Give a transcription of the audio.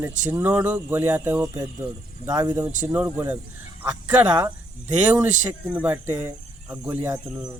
చిన్నోడు, గొలియాతేమో పెద్దోడు. దావీదేమో చిన్నోడు, గొలియాతు. అక్కడ దేవుని శక్తిని బట్టే ఆ గొలియాతును.